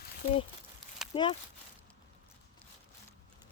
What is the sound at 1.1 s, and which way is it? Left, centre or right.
Speech, centre.